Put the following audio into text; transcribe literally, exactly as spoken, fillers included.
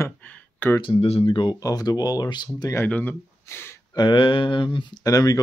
curtain doesn't go off the wall or something, I don't know. Um, and then we go.